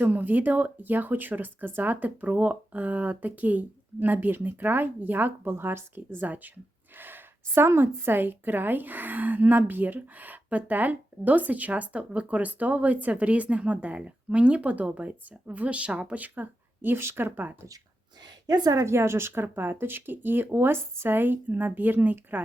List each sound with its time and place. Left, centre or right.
0.0 s a woman's voice: right
6.1 s a woman's voice: right
18.7 s speech: right